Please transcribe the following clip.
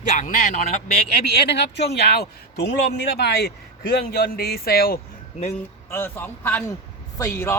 อย่างแน่นอนนะครับ เบรก ABS นะครับ ช่วงยาว ถุงลมนิรภัย เครื่องยนต์ดีเซล 1 2,400